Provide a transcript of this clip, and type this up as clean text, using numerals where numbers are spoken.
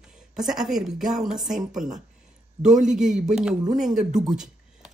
Parce que affaire bi gaaw na, simple na, doo liggéey ba ñëw lu ne nga dugg ci.